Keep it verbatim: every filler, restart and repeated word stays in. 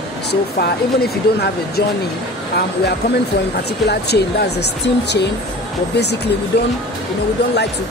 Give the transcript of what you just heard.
So far. Even if you don't have a journey, um, we are coming from a particular chain, that's the steam chain. But basically, we don't, you know, we don't like to.